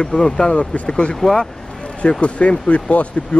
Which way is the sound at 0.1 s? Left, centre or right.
Left.